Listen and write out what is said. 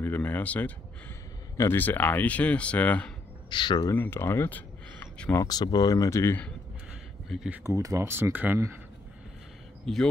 Wieder mehr seht. Ja, diese Eiche, sehr schön und alt. Ich mag so Bäume, die wirklich gut wachsen können. Jo.